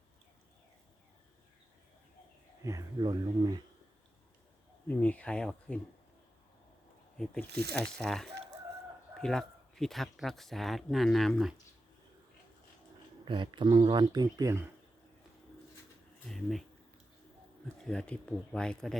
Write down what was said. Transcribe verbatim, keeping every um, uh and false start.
หล่นลงมา ไม่มีใครเอาขึ้น เป็นจิตอาสา พิรักพิทักษ์รักษาหน้าน้ำหน่อย แดดกำลังร้อนเปรี้ยงๆเห็นไหม มะเขือที่ปลูกไว้ก็ได้